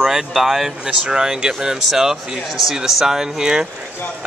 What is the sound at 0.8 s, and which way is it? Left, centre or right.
Speech, right.